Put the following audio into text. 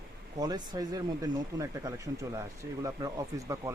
College সাইজের মধ্যে নতুন একটা কালেকশন চলে আসছে। এগুলো আপনার অফিস বা কলেজ।